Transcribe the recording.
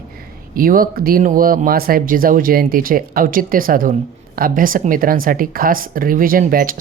युवक दिन व मासाहेब जिजाऊ जयंतीचे औचित्य साधून अभ्यासक मित्रांसाठी खास रिव्हिजन बॅच.